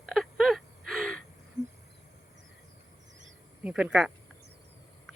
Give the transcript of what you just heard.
นี่เพิ่นก็